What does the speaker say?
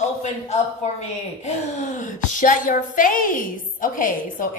Opened up for me. Shut your face. Okay, so.